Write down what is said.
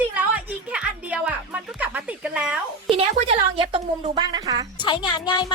จริงแล้วอ่ะยิงแค่อันเดียวอ่ะมันก็กลับมาติดกันแล้ว ทีนี้กูจะลองเย็บตรงมุมดูบ้างนะคะ ใช้งานง่าย